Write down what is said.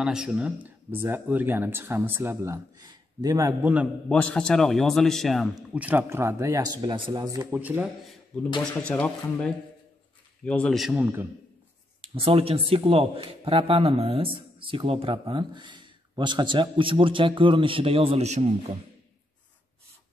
Mana shuni biza o'rganib chiqamiz sizlar bilan. Demak, buni boshqacharoq yozilishi ham uchrab turadi, yaxshi bilasizlar, aziz o'quvchilar. Buni boshqacharoq qanday yozilishi mumkin? Misol uchun siklopropanimiz, siklopropan boshqacha uchburchak ko'rinishida yozilishi mumkin.